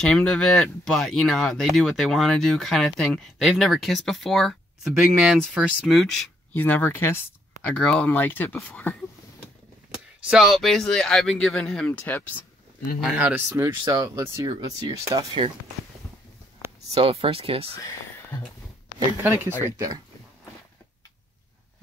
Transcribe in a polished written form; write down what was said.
Ashamed of it, but you know, they do what they want to do kind of thing. They've never kissed before. It's the big man's first smooch. He's never kissed a girl and liked it before. So basically, I've been giving him tips on how to smooch. So let's see your stuff here. So first kiss. Here, kind of kiss right there.